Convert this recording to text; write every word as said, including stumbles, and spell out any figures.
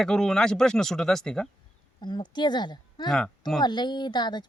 करून असे प्रश्न सुटत असते का? आणि मग ते झालं. हा, मग? तुम्हाला लई दादाची.